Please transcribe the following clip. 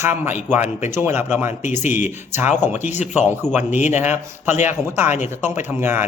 ค่ำมาอีกวันเป็นช่วงเวลาประมาณตี 4เช้าของวันที่ 12 คือวันนี้นะฮะภรรยาของผู้ตายเนี่ยจะต้องไปทำงาน